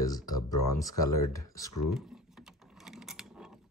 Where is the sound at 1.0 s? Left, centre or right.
Left.